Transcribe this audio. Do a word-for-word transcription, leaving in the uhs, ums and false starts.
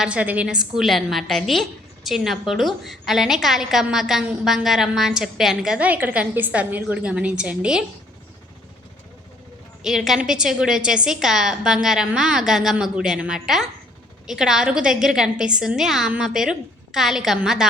చదివిన స్కూల్ అనమాట అది చిన్నప్పుడు. అలానే కాళికమ్మ, బంగారమ్మ అని చెప్పాను కదా, ఇక్కడ కనిపిస్తారు, మీరు కూడా గమనించండి. ఇక్కడ కనిపించే గుడి వచ్చేసి కా బంగారమ్మ గంగమ్మ గుడి అనమాట. ఇక్కడ అరుగు దగ్గర కనిపిస్తుంది. ఆ అమ్మ పేరు కాళికమ్మ.